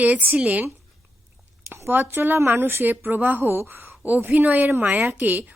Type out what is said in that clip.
চেয়েছিলেন পথ চলা মানুষের প্রবাহ অভিনয়ের মায়াকে।